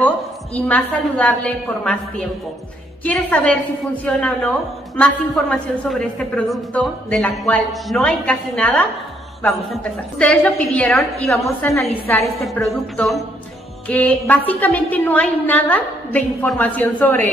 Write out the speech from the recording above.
Y más saludable por más tiempo. ¿Quieres saber si funciona o no? Más información sobre este producto, de la cual no hay casi nada. Vamos a empezar. Ustedes lo pidieron y vamos a analizar este producto que básicamente no hay nada de información sobre